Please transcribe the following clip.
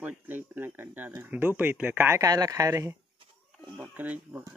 पइत ले इतना कर डारे। दू पइत ले। काय काय ला खाए रहे? बकरे, बकरा।